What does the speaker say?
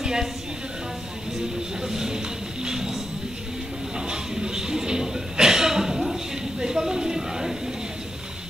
Et acide.